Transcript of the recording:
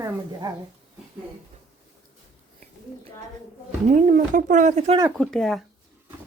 મજા આવે. નીંદમાં સોપડવાથી થોડા ખૂટે આ.